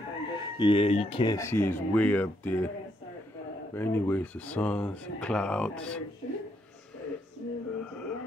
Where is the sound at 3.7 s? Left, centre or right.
Centre.